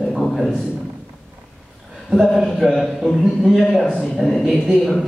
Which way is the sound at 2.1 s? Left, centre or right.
Centre.